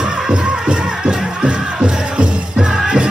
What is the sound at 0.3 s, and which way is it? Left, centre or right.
Music, right.